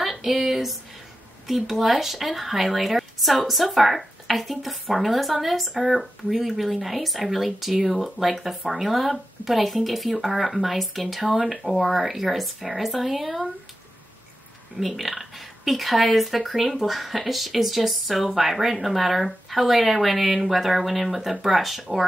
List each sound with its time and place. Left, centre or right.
0.0 s speech: centre
14.8 s speech: centre